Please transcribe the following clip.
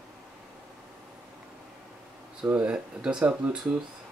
So it does have Bluetooth.